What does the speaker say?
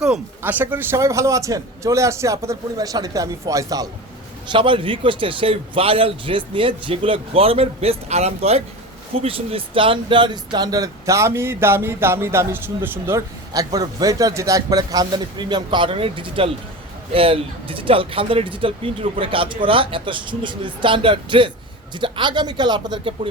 আশা করি সবাই ভালো আছেন। চলে আসছে আপনাদের পরিবার শাড়িতে আমি ফয়সাল। সবার রিকোয়েস্টে সেই ভাইরাল ড্রেস নিয়ে, যেগুলো গরমের বেস্ট আরামদায়ক, খুবই সুন্দর স্ট্যান্ডার্ড স্ট্যান্ডার্ড দামি দামি দামি দামি সুন্দর সুন্দর একবারে বেটার, যেটা একবারে খানদানি প্রিমিয়াম কটনের ডিজিটাল ডিজিটাল খানদানি ডিজিটাল প্রিন্টের উপরে কাজ করা এত সুন্দর সুন্দর স্ট্যান্ডার্ড ড্রেস, যেটা আগামীকাল আপনাদেরকে।